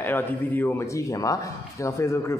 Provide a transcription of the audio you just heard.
အဲ့တော့ဒီဗီဒီယိုမကြည့်ခင်မှာကျွန်တော် Facebook group